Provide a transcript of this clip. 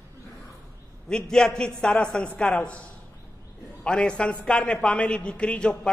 વિદ્યાથી જ સારા સંસ્કાર આવશે અને સંસ્કારને પામેલી દીકરી જો.